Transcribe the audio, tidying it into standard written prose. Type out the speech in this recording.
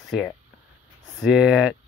Sit. Sit.